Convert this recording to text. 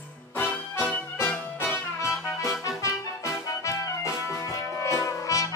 (no speech)